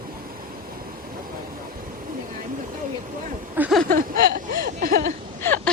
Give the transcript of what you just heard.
ยังไงมันก็เต้าเห็ดตัว